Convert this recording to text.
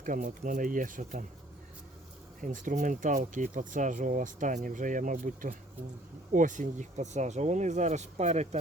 От в мене є ще там інструменталки і підсаджував останні. Вже я, мабуть, то осінь їх підсаджував. Вони зараз шпарять там.